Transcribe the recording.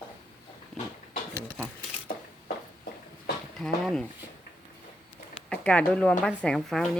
นี่ดูค่ะ ทุกท่าน อากาศโดยรวมบ้านแสงฟ้าวันนี้